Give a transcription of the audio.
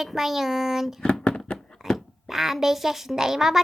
Unutmayın. Ben 5 yaşındayım ama.